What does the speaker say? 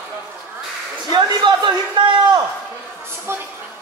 지연이 봐서 힘나요. 수고했고요.